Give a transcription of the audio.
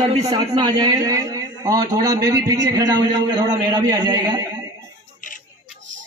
भी साथ में आ जाए और थोड़ा मैं भी पीछे खड़ा हो जाऊंगा, थोड़ा मेरा भी आ जाएगा।